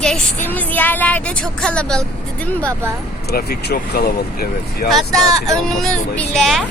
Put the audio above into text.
Geçtiğimiz yerlerde çok kalabalıktı, değil mi baba? Trafik çok kalabalık, evet. Yaz Hatta tatili olması önümüz dolayısıyla. bile.